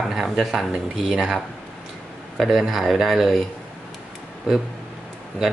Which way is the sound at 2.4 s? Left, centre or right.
Centre.